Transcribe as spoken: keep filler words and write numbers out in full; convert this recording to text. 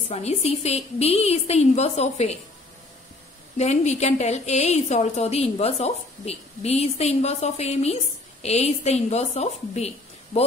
One is if A, B is the inverse of A, then we can tell A is also the inverse of B. B is the inverse of A means A is the inverse of B. Both.